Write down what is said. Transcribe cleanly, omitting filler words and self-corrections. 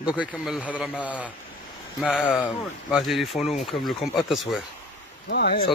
دوك يكمل الهضرة مع تليفونه ونكمل لكم التصوير.